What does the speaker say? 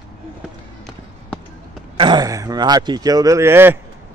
High Peak Hill, Billy, eh?